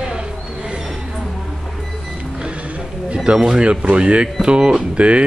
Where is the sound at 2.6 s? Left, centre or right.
Right.